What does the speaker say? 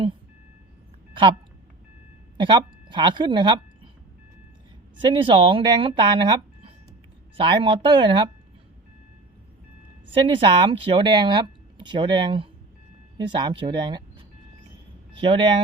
ขับ นะครับ ขาขึ้นนะครับ เส้นที่2แดงน้ำตาลนะครับ สายมอเตอร์นะครับ เส้นที่3เขียวแดงนะครับ เขียวแดง ที่3เขียวแดงเนี่ย เขียวแดง